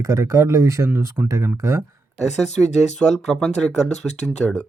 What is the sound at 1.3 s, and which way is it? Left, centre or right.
Speech, right.